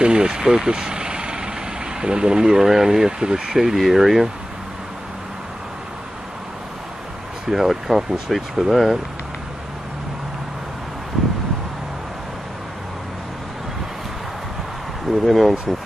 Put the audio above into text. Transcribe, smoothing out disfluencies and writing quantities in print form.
Continuous focus, and I'm going to move around here to the shady area. See how it compensates for that. Move in on some